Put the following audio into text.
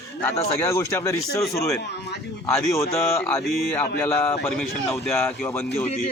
आता सगळ्या गोष्टी आपल्या रितसर सुरू आहेत. आधी होतं, आधी आपल्याला परमिशन नव्हत्या किंवा बंदी होती.